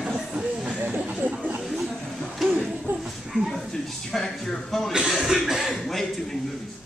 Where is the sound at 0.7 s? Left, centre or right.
Right.